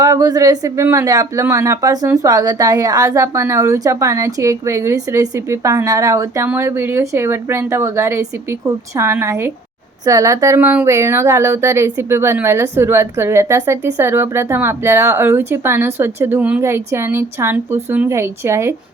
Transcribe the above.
बाबूज रेसिपीमध्ये आपलं मनापासून स्वागत आहे. आज आपण अळूच्या पानाची एक वेगळीच रेसिपी पाहणार आहोत, त्यामुळे व्हिडिओ शेवटपर्यंत बघा, रेसिपी खूप छान आहे. चला तर मग वेळ न घालवता रेसिपी बनवायला सुरुवात करूया. त्यासाठी सर्वप्रथम आपल्याला अळूची पानं स्वच्छ धुवून घ्यायची आणि छान पुसून घ्यायची आहे.